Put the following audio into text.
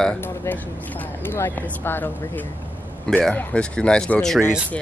Motivational spot. We like this spot over here. Yeah, it's nice little trees. Nice, yeah.